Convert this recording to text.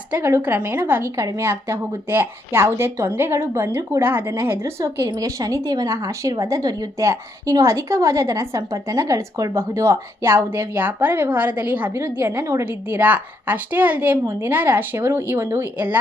ಕಷ್ಟಗಳು ಕ್ರಮೇಣವಾಗಿ ಕಡಿಮೆ ಆಗ್ತಾ ಹೋಗುತ್ತೆ. ಯಾವುದೇ ತೊಂದರೆಗಳು ಬಂದರೂ ಕೂಡ ಅದನ್ನು ಎದುರಿಸೋಕೆ ನಿಮಗೆ ಶನಿದೇವನ ಆಶೀರ್ವಾದ ದೊರೆಯುತ್ತೆ. ಇನ್ನು ಅಧಿಕವಾದ ಧನ ಸಂಪತ್ತನ್ನು ಗಳಿಸ್ಕೊಳ್ಬಹುದು. ಯಾವುದೇ ವ್ಯಾಪಾರ ವ್ಯವಹಾರದಲ್ಲಿ ಅಭಿವೃದ್ಧಿಯನ್ನು ನೋಡಲಿದ್ದೀರಾ. ಅಷ್ಟೇ ಅಲ್ಲದೆ ಮುಂದಿನ ರಾಶಿಯವರು ಈ ಒಂದು ಎಲ್ಲ.